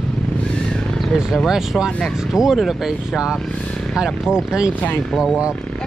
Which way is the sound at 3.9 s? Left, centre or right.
Centre.